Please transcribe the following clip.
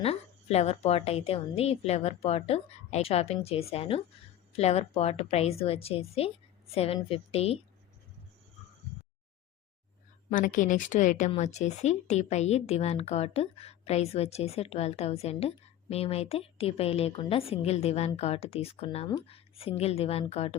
Flower pot అయితే ఉంది. ఈ flower pot shopping చేశాను. Flower pot price వచ్చేసి 750. మనకి నెక్స్ట్ ఐటెం వచ్చేసి టీపై దివాన్ కాట్. ప్రైస్ వచ్చేసి 12,000. మేమైతే టీపై లేకుండా సింగిల్ దివాన్ కాట్ తీసుకున్నాము. సింగిల్ దివాన్ కాట్.